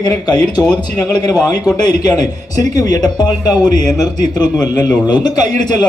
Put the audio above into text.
ഇങ്ങനെ കയ്യിൽ ചോദിച്ച് ഞങ്ങൾ ഇങ്ങനെ വാങ്ങിക്കൊണ്ടേ ഇരിക്കുകയാണ്. ശരിക്കും എടപ്പാളിന്റെ ആ ഒരു എനർജി ഇത്രയൊന്നും അല്ലല്ലോ ഉള്ളത്. ഒന്ന് കൈയടിച്ചല്ല.